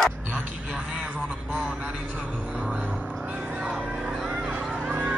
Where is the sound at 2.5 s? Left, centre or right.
Centre.